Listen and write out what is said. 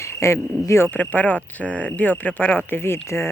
Біопрепарати від